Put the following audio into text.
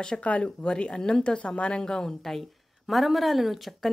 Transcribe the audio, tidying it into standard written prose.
పోషకాలు వరి అన్నంతో సమానంగా ఉంటాయి. మరమరాలను చక్కని.